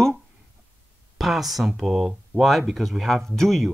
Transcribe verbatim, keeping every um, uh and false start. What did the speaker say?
Past simple. Why? Because we have do you.